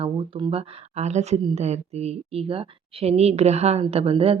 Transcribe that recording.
ನಾವು ತುಂಬ ಆಲಸ್ಯದಿಂದ ಇರ್ತೀವಿ. ಈಗ ಶನಿ ಗ್ರಹ ಅಂತ ಬಂದರೆ.